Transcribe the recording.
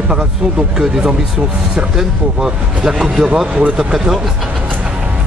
Préparation, donc des ambitions certaines pour la Coupe d'Europe, pour le top 14.